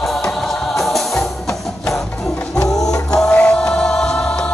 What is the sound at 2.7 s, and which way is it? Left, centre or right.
Music, left.